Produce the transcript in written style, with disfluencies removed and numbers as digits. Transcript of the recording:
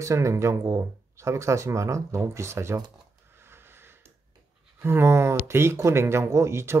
넥슨 냉장고 440만원 너무 비싸죠. 뭐 데이코 냉장고